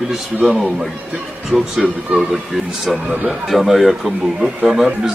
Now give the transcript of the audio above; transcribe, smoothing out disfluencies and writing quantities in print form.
Filiz Fidanoğlu'na gittik. Çok sevdik oradaki insanları. Cana yakın bulduk. Hemen biz